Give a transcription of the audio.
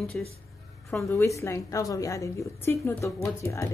Inches from the waistline. That was what we added. You take note of what you added.